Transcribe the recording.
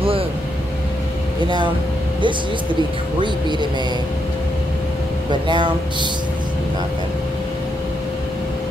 Blue. You know, this used to be creepy to me, but now, psh, nothing.